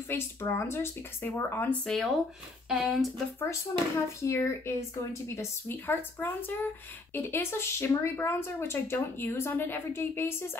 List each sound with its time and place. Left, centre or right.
0.1 s speech: left
1.9 s speech: centre
2.7 s speech: centre
3.7 s speech: left